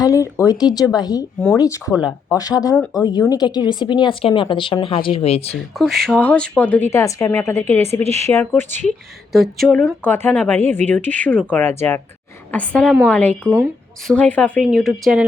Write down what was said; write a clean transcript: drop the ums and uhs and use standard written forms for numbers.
নোয়াখালীর ঐতিহ্যবাহী মরিচ খোলা অসাধারণ ও ইউনিক একটি রেসিপি নিয়ে আজকে আমি আপনাদের সামনে হাজির হয়েছি। খুব সহজ পদ্ধতিতে আজকে আমি আপনাদেরকে রেসিপিটি শেয়ার করছি। তো চলুন কথা না বাড়িয়ে ভিডিওটি শুরু করা যাক। আসসালামু আলাইকুম, সুহাইফ আফরিন ইউটিউব চ্যানেল।